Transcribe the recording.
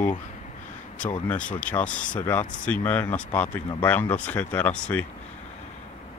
Co odnesl čas, se vracíme nazpátek na Barrandovské terasy.